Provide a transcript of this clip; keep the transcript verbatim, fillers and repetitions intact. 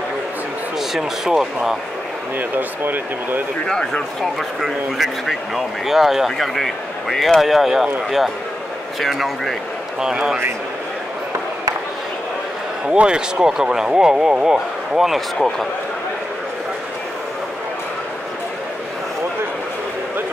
семьсот на. Не, даже смотреть не буду. Это... Celui-là, je le prends parce que je vous explique. Non, mais Я, я. Regardez, voyez? Я, я, я, я. C'est un Anglais, de la Ага. marine. Во их сколько, блин. Во, во, во. Вон их сколько. Вот их.